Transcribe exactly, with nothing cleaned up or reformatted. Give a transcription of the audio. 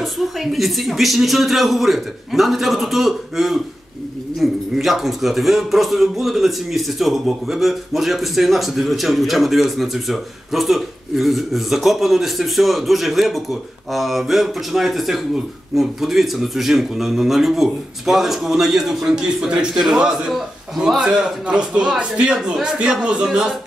Послухаємо. І, це, і більше нічого не треба говорити. Нам не треба тут, е, ну, як вам сказати, ви просто ви були б на цьому місці з цього боку, ви б, може, якось це інакше див- очима, очима дивилися на це все. Просто е, з- закопано десь це все дуже глибоко, а ви починаєте з цих, ну, подивіться на цю жінку, на, на, на любу. З паличку вона їздить у Франківськ по три-чотири рази. Ну, це просто стидно, стидно за нас.